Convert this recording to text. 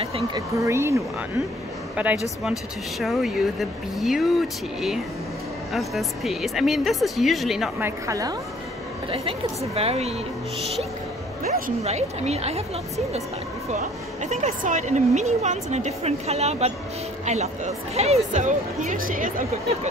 I think a green one, but I just wanted to show you the beauty of this piece. I mean, this is usually not my color, but I think it's a very chic version, right? I mean, I have not seen this bag before. I think I saw it in a mini once in a different color, but I love this. Okay, so here she is. Oh, good.